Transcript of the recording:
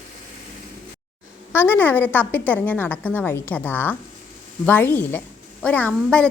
അങ്ങനെ അവർ തപ്പിത്തെരഞ്ഞ് നടക്കുന്ന വഴിക്കതാ വഴിയിൽ ഒരമ്പലത്തിൽ.